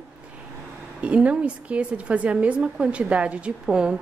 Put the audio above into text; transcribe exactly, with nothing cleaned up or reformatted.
E não esqueça de fazer a mesma quantidade de pontos.